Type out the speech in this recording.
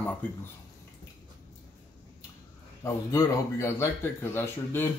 My people. That was good. I hope you guys liked it, because I sure did.